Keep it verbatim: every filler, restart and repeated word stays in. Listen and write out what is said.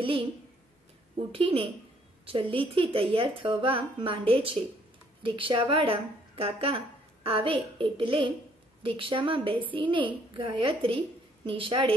ઉઠીને જલ્દીથી તૈયાર થવા માંડે છે. રિક્ષાવાળા કાકા આવે એટલે રિક્ષામાં બેસીને ગાયત્રી નિશાળે.